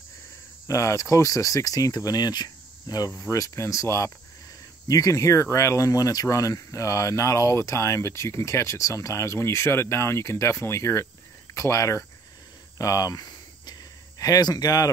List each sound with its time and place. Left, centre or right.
0.7 s speech: left
3.2 s speech: left
13.7 s a sound: left